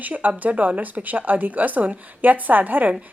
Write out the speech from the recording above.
अब्ज डॉलर्सपेक्षा अधिक असून यात साधारण.